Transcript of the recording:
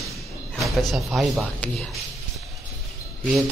यहाँ पे सफाई बाकी है। ये।